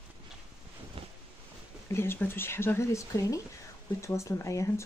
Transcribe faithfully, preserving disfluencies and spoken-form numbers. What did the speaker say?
اللي عجباتو شي حاجة غير يسكريني ويتواصل معايا.